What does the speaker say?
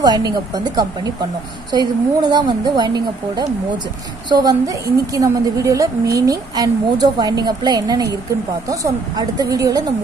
Winding அப் வந்து company பண்ணும். So இது மூணு தான் வந்து வைண்டிங் அப்போட மோட்ஸ். ஸோ வந்து இன்னைக்கு நம்ம இந்த வீடியோவில் meaning and modes of winding அப்பில் என்னென்ன இருக்குன்னு பார்த்தோம். ஸோ அடுத்த வீடியோவில் இந்த